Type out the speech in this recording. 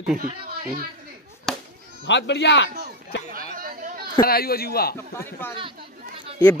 बहुत बढ़िया। आयु अजुआ। ये।